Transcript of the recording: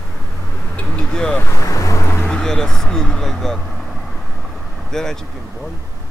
In the air. In the air, just swirling like that. Then I chicken, boy.